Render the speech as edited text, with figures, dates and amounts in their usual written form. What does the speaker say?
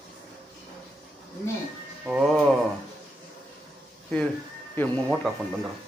என்ன? ஓ, இரு இரு, மோட்டர் ஆஃப் பண்ணிட்டு வந்துடுறேன்.